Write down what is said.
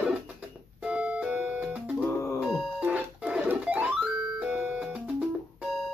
Whoa.